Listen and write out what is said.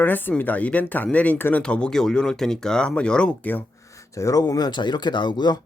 했습니다. 이벤트 안내 링크는 더보기에 올려놓을 테니까 한번 열어볼게요. 자, 열어보면 자, 이렇게 나오고요.